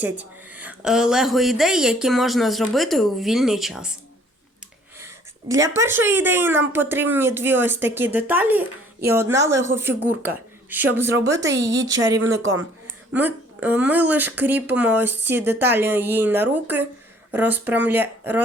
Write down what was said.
Лего ідей, які можна зробити у вільний час. Для першої ідеї нам потрібні дві ось такі деталі і одна лего-фігурка, щоб зробити її чарівником. Ми лише кріпимо ось ці деталі їй на руки,